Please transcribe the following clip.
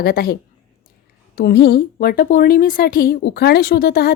आहे. तुम्ही वटपौर्णिमेसाठी उखाणे शोधत आहात.